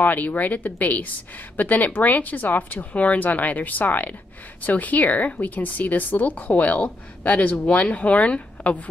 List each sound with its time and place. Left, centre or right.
0.0 s a woman's voice: left